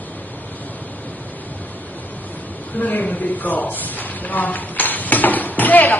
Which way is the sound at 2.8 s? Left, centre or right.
Left.